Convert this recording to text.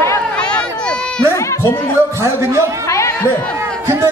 네? 거문고요? 가야금이요? 네. 근데.